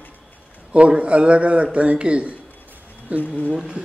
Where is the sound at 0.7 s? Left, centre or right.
Right.